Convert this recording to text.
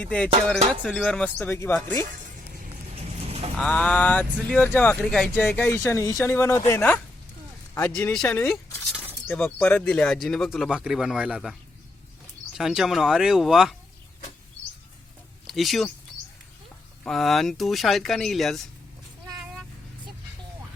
ते याच्यावर आहे ना, चुलीवर मस्तपैकी भाकरी. चुलीवरच्या भाकरी खायची आहे का ईशानी? ईशानी बनवते ना आजीनी. ईशानी, ते बघ, परत दिले आजीने. बघ तुला भाकरी बनवायला आता. छान छान बनव. अरे वा इशू, आणि तू शाळेत का नाही गेली आज?